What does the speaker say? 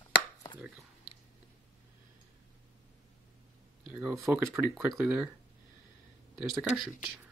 There we go. There we go. Focus pretty quickly there. There's the cartridge.